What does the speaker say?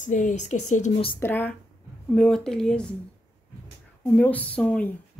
Esquecer de mostrar o meu ateliêzinho. O meu sonho.